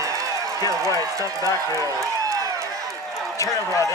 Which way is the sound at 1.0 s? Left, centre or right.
Right.